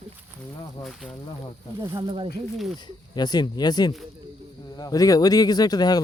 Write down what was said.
ইয়াসিন ইয়াসিন, ওইদিকে ওইদিকে কিছু একটা দেখা গেল।